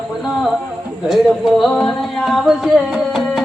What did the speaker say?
મન ઘડપણ આવશે.